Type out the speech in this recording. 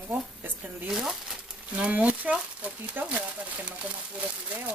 Desprendido, no mucho, poquito, ¿verdad? Para que no coma puro fideo.